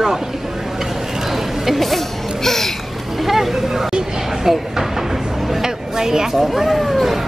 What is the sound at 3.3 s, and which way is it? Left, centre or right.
Vehicle, centre.